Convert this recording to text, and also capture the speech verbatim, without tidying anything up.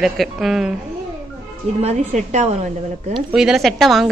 விளக்கு. ம். இது மாதிரி செட்டாக வரும் இந்த விளக்கு. ஓ, இதெல்லாம் செட்டாக வாங்க.